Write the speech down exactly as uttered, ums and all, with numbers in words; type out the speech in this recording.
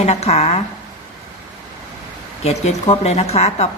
นะคะ เก็บจนครบเลยนะคะต่อ